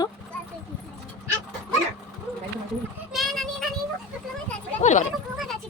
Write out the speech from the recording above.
ওরে বাবারে।